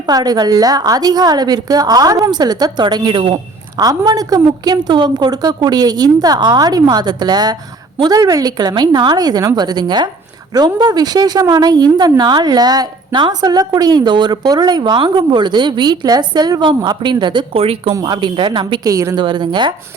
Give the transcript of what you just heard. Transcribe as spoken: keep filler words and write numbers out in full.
வழிபாடுகள்ல அதிக அளவிற்கு ஆர்வம் செலுத்த தொடங்கிடுவோம். அம்மனுக்கு முக்கியத்துவம் கொடுக்கக்கூடிய இந்த ஆடி மாதத்துல முதல் வெள்ளிக்கிழமை நாளைய தினம் வருதுங்க. ரொம்ப விசேஷமான இந்த நாள்ல நான் சொல்லக்கூடிய இந்த ஒரு பொருளை வாங்கும் பொழுது வீட்டில் செல்வம் அப்படின்றது கொழிக்கும் அப்படின்ற நம்பிக்கை இருந்து வருதுங்க.